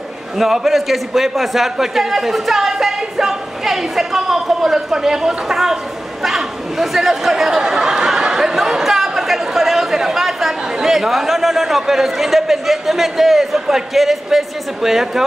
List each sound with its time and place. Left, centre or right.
0.4 s a man's voice: centre